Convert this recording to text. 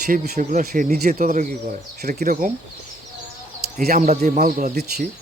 সেই বিষয়গুলো সে নিজে তদারকি করে। সেটা কীরকম, এই যে আমরা যে মালগুলো দিচ্ছি।